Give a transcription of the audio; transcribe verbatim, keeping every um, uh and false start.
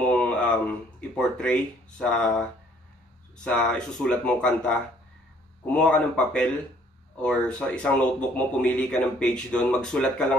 Um, i-portray sa sa isusulat mong kanta. Kumuha ka ng papel or sa isang notebook mo, pumili ka ng page doon, magsulat ka lang.